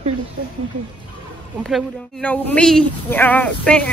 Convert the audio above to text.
Don't play with them. Know me, you know what I'm saying?